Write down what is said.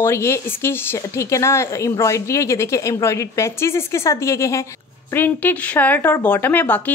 और ये इसकी ठीक है ना एम्ब्रॉयडरी है, ये देखिए एम्ब्रॉयडर्ड पैचेस इसके साथ दिए गए हैं। प्रिंटेड शर्ट और बॉटम है। बाकी।